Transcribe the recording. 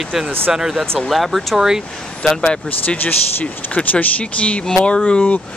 In the center, that's a laboratory done by a prestigious Toshiki Moru.